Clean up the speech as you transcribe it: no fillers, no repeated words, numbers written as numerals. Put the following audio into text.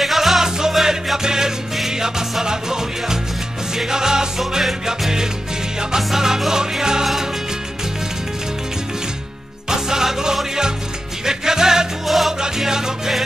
La soberbia, pero un día pasa la gloria. No ciega la soberbia, pero un día pasa la gloria. Pasa la gloria y ves que de tu obra ya no queda.